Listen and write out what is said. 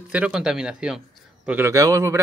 Cero contaminación, porque lo que hago es volver